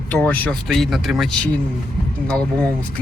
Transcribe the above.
Того, що стоїть на тримачі на лобовому склі.